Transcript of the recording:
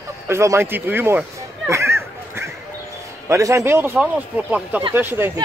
Dat is wel mijn type humor. Maar er zijn beelden van, anders plak ik dat ertussen, denk ik.